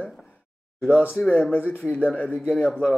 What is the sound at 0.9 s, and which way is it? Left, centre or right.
A man's voice, left.